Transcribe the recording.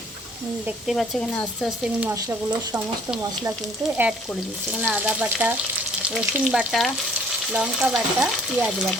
দেখতে পাচ্ছি এখানে আস্তে আস্তে আমি মশলাগুলো, সমস্ত মশলা কিন্তু অ্যাড করে দিচ্ছি। এখানে আদা বাটা, রসুন বাটা, লঙ্কা বাটা, পেঁয়াজ বাটা।